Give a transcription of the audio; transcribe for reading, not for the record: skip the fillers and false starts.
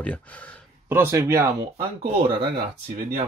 Proseguiamo ancora, ragazzi, vediamo.